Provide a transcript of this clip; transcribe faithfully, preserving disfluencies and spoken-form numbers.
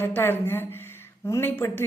கரெக்டாக இருங்க. உன்னை பற்றி.